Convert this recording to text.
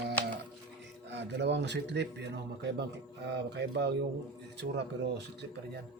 Dalawang sweet lip, yan o, magkaiba yung itsura pero sweet lip pa rin yan.